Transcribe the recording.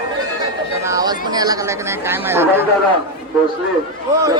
त्यांना आवाज पण यायला लागला की नाही काय माहिती. भोसले.